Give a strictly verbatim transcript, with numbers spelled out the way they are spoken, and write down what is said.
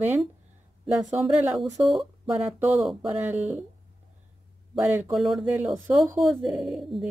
Ven, la sombra la uso para todo, para el, para el color de los ojos, de, de